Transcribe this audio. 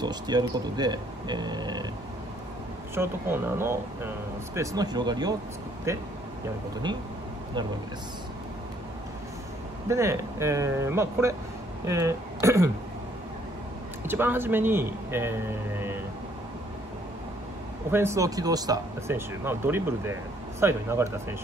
をしてやることで、ショートコーナーのスペースの広がりを作ってやることになるわけです。でね、まあこれ、一番初めに、オフェンスを起動した選手、まあ、ドリブルでサイドに流れた選手。